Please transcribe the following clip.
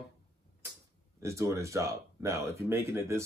is doing his job. Now, if you're making it this